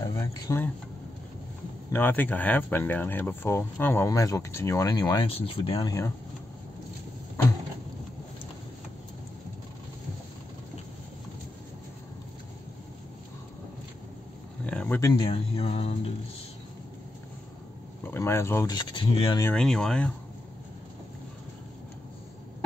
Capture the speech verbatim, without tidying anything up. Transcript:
Have actually. No, I think I have been down here before. Oh well, we may as well continue on anyway, since we're down here. Yeah, we've been down here, Islanders. But we may as well just continue down here anyway.